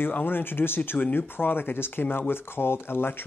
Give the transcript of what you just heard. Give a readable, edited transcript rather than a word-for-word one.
I want to introduce you to a new product I just came out with called Electrolit.